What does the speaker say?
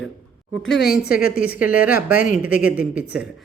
కుట్లు వేయించాక తీసుకెళ్లారు, అబ్బాయిని ఇంటి దగ్గర దింపించారు.